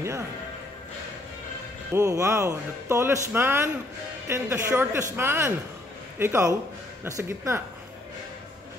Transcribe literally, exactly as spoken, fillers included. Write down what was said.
Niya. Oh, wow. The tallest man and the shortest man. Ikaw, nasa gitna.